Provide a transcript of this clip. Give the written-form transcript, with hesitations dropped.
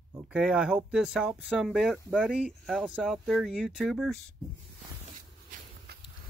Okay, I hope this helps somebody else out there, YouTubers.